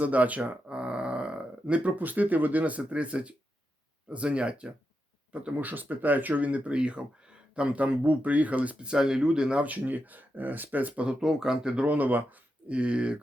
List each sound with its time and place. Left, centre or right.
0.0 s speech: right
5.6 s speech: right
8.8 s speech: centre
9.6 s speech: right
11.0 s speech: centre
11.8 s speech: right